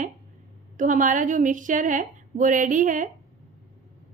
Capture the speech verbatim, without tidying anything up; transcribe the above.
तो हमारा जो मिक्सचर है वो रेडी है।